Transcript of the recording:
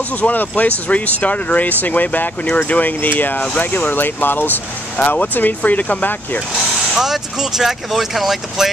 This was one of the places where you started racing way back when you were doing the regular late models. What's it mean for you to come back here? It's a cool track. I've always kind of liked the place.